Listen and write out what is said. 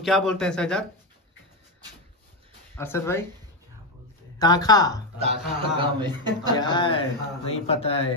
क्या बोलते हैं शहजाद? अरशद भाई? ताखा। ताखा गाँव में। क्या है? नहीं पता है।